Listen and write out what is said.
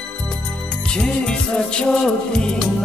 ཆོས་ས་ཆོས་འདི།